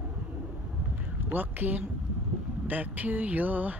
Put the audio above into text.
Walking back to your.